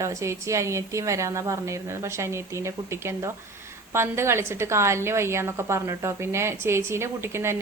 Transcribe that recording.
ചേച്ചി അനിയത്തിയും വരാമെന്നാണ് പറഞ്ഞിരുന്നത്. പക്ഷെ അനിയത്തീന്റെ കുട്ടിക്ക് എന്തോ പന്ത് കളിച്ചിട്ട് കാലിന് വയ്യാന്നൊക്കെ പറഞ്ഞിട്ടോ. പിന്നെ ചേച്ചീന്റെ കുട്ടിക്ക് തന്നെ.